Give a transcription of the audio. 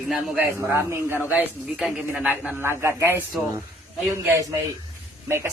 Tingnan mo guys, maraming ano guys, gikan kami nananagat guys. So, ngayon guys, may.